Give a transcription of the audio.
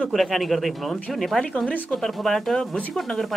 कुराकानी गर्दै हुनुहुन्थ्यो नेपाली कङ्ग्रेसको तर्फबाट मुसिकोट नगरपालिका।